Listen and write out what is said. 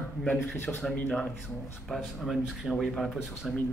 Un manuscrit sur 5000, hein, qui sont, pas un manuscrit envoyé par la poste sur 5000.